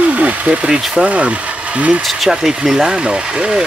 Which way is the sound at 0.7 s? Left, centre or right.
Centre.